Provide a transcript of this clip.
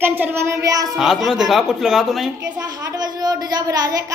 कंचन one व्यास। हाथ में दिखा, कुछ लगा तो नहीं? के साथ हाथ बजो दुजा।